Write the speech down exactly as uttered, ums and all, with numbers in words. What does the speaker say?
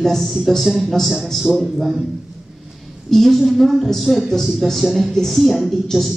Las situaciones no se resuelvan. Y ellos no han resuelto situaciones que sí han dicho.